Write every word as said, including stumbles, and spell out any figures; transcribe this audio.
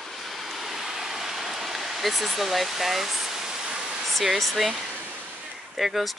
This is the life, guys. Seriously. There goes